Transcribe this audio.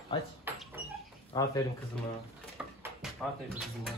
Aç. Aferin kızıma. Aferin kızıma.